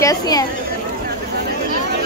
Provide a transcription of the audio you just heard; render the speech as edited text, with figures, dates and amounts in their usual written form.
कैसी हैं?